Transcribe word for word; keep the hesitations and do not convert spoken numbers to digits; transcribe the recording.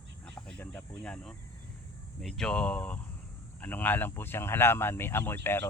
Napakaganda po niya, no? Medyo ano nga lang po siyang halaman, may amoy pero